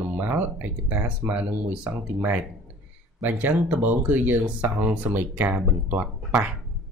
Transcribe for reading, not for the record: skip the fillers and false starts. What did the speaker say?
ម៉ាល់ឯកតាស្មើនឹង1សង់ទីម៉ែត្រ។ បាទអញ្ចឹងដំបូងគឺយើងសង់សមីការបន្ទាត់ប៉ះ។